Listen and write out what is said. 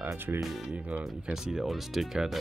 Actually, you can see all the sticker, the